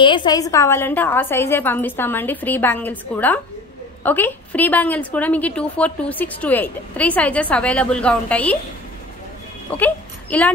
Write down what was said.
ఏ size కావాలంటే ఆ సైజే పంపిస్తామండి ఫ్రీ బ్యాంగిల్స్ కూడా. Okay, free bangles కూడా మీకు 2, 4, 2, 6, 2, 8 3 సైజెస్ అవైలబుల్గా ఉంటాయి. ఓకే, ఇలాంటి.